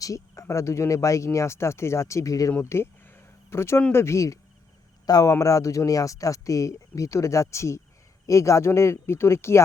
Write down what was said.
আমরা দুজনে বাইক নিয়ে আস্তে আস্তে যাচ্ছি ভিড়ের মধ্যে, প্রচণ্ড ভিড়, তাও আমরা দুজনে আস্তে আস্তে ভিতরে যাচ্ছি। এই গাজনের ভিতরে কি।